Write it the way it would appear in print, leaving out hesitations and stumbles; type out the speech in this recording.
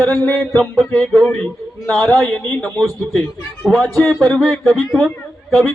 शरण्ये त्र्यंबके गौरी नारायणी नमोस्तुते. वाचे बर्वे कवित्व. कवी.